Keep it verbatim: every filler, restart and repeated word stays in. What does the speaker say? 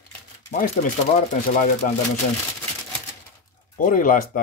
Maistamista varten se laitetaan tämmöisen porilaista.